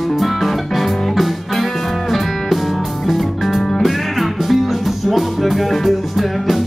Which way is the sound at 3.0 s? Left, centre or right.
Centre.